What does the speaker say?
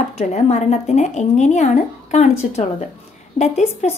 ചാപ്റ്ററിൽ മരണത്തിനെ എങ്ങനെയാണ് കാണിച്ചിട്ടുള്ളത്? Death is